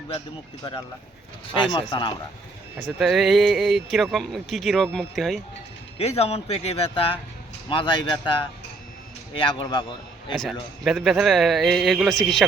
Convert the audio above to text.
ব্যাধি মুক্তি করে আল্লাহ, সেই মস্তান আমরা। আচ্ছা, তো এই এই কীরকম কি কি রোগ মুক্তি হয়? এই যেমন পেটে ব্যথা, মাজায় ব্যথা, এই আগর বাগর, এগুলো। ব্যথার এগুলো চিকিৎসা।